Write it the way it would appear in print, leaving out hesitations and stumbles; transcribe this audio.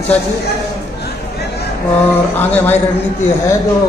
चाची और आगे हमारी रणनीति है जो।